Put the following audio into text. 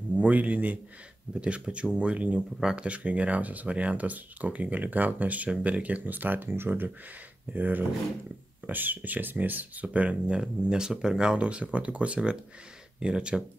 Muilinė, bet iš pačių muilinių praktiškai geriausias variantas, kokį gali gaut, nes čia belekiek nustatymų, žodžiu. Ir aš iš esmės ne super gaudausi fotikuose, bet yra čia.